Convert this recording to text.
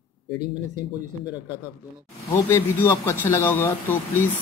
Padding मैंने same position पे रखा था दोनों। होप ये वीडियो आपको अच्छा लगा होगा, तो प्लीज़।